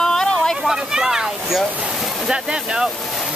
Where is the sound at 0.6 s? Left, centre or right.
Centre.